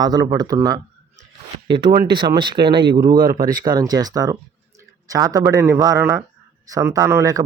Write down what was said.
బాధలు పడుతున్నా ఎటువంటి సమస్యకైనా ఈ గురువుగారు పరిష్కారం చేస్తారు. చాతబడి నివారణ, సంతానం లేక.